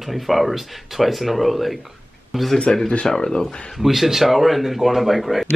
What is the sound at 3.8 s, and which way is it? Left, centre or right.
Speech, centre.